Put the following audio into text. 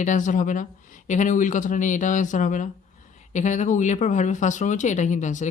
এটা অ্যান্সার হবে না। এখানে উইল কথাটা নেই, এটাও অ্যান্সার হবে না। এখানে দেখো, উইলের পর ভার্বের ফার্স্ট ফর্ম হচ্ছে, এটা কিন্তু অ্যান্সার।